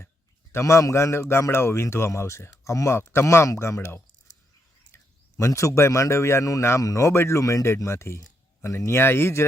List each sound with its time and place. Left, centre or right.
0.5 s speech: left
5.4 s speech: left